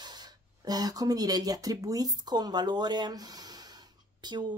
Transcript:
come dire, gli attribuisco un valore più